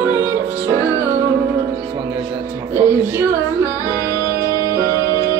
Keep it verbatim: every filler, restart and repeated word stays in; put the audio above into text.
Of truth. This one goes out to my But if you were mine.